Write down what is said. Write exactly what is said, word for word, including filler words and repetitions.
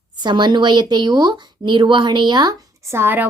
ಸಮನ್ವಯತೆಯು ನಿರ್ವಹಣೆಯ ಸಾರ.